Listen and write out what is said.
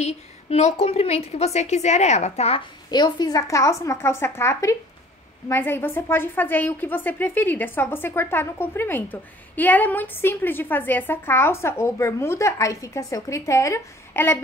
No comprimento que você quiser ela, tá? Eu fiz a calça, uma calça capri, mas aí você pode fazer aí o que você preferir, é só você cortar no comprimento. E ela é muito simples de fazer essa calça ou bermuda, aí fica a seu critério. Ela é